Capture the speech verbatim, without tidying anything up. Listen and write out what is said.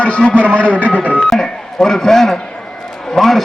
Super மாடு வெற்றி பெற்றது. ஒரு ஃபேன் மாடு.